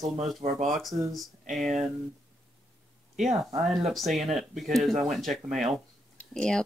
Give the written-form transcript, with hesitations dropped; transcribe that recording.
Most of our boxes, and yeah, I ended up seeing it because I went and checked the mail. Yep.